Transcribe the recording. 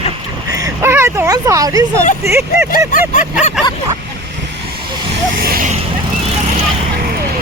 হ্যাঁ, তোমার সাউরি সত্যি।